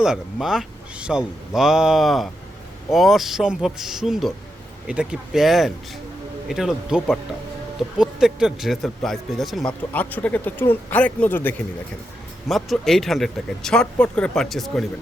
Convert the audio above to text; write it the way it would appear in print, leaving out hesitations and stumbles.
Colour মাশাআল্লাহ, অসম্ভব সুন্দর। এটা কি প্যান্ট? এটা হলো দোপাট্টা। তো প্রত্যেকটা ড্রেসের প্রাইস পেয়ে যাচ্ছেন মাত্র 800 টাকা। তো চলুন আরেক নজর দেখে নিই। দেখেন মাত্র 800 টাকায় ঝটপট করে পারচেস করে নেবেন।